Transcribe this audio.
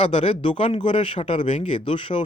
আধারে দোকান ঘরের শাটার ভেঙে দুঃসাহসিক।